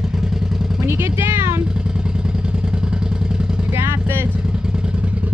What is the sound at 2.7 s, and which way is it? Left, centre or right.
Vehicle, right.